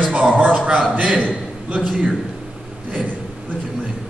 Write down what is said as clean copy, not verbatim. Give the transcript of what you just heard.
Baseball, our hearts cry out, Daddy, look here. Daddy, look at me.